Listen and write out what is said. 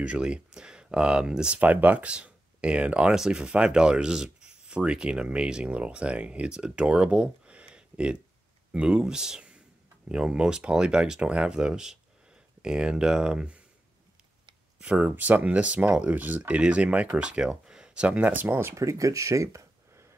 Usually. This is $5, and honestly, for $5, this is a freaking amazing little thing. It's adorable. It moves. You know, most polybags don't have those. And for something this small, it is a micro scale. Something that small is pretty good shape.